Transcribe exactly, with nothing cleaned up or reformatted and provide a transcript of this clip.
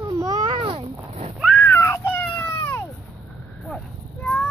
Come on. Daddy! What?